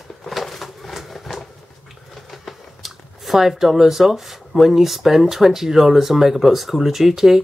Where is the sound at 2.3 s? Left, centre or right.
Centre.